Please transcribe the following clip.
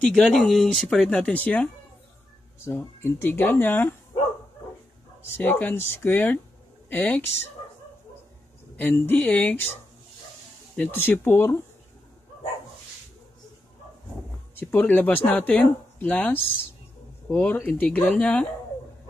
Integral, yung separate natin siya. So, integral niya, secant squared x and dx. Then to si 4. Si 4 ilabas natin, plus 4 integral niya.